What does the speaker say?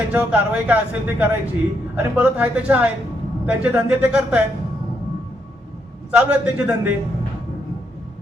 त्यांच्यावर कारवाई काय असेल ते करायची आणि परत आहे तसे आहेत, त्यांचे धंदे ते करतायत, चालू आहेत त्यांचे धंदे.